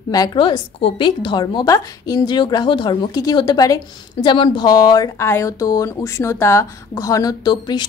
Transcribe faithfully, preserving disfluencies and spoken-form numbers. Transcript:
Macroscopic ধর্ম বা ইন্দ্রিয়গ্রাহ্য ধর্ম কী কী হতে পারে? যেমন ভর, আয়তন, উষ্ণতা, ঘনত্ব, পৃষ্ঠ।